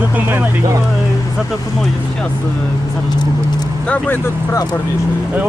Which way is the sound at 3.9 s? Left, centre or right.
Left.